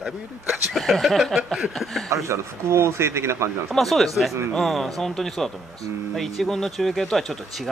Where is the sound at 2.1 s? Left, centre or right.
Right.